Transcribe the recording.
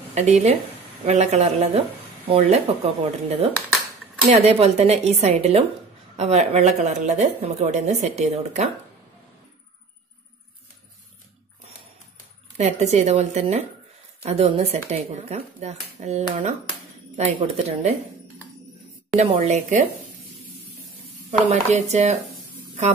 അടിയിൽ വെള്ള കളറുള്ളതും മുകളിൽ കൊക്കോ പൗഡറിന്റെതും. ഇനി അതേപോലെ തന്നെ ഈ സൈഡിലും വെള്ള കളറുള്ളത് നമുക്ക് ഇവിടെ ഒന്ന് സെറ്റ് ചെയ്ത് കൊടുക്കാം. നേരത്തെ ചെയ്ത പോലെ തന്നെ അതൊന്ന് സെറ്റായി കൊടുക്കാം. ഇതാ നല്ലോണം ഇതായി കൊടുത്തിട്ടുണ്ട്. ഇതിന്റെ മുകളിലേക്ക് നമ്മൾ മാറ്റി വെച്ച